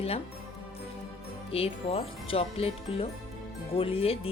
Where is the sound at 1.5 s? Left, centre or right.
Left.